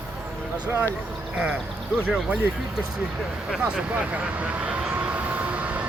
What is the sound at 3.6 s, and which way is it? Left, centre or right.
Vehicle, centre.